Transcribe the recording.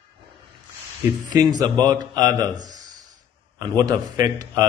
He thinks about others and what affect others.